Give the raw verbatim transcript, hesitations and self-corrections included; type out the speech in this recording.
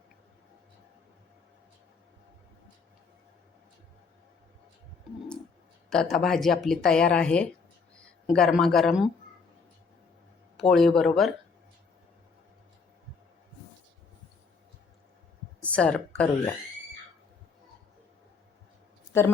तर आता भाजी आपली तयार आहे. गरमागरम पोळीबरोबर सर्व करूया. तर.